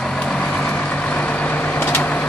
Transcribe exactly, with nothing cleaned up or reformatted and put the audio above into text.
(no speech)